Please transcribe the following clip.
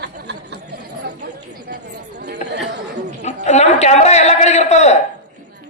ನಮ್ ಕ್ಯಾಮ್ರಾ ಎಲ್ಲಾ ಕಡೆಗೆ ಇರ್ತದ.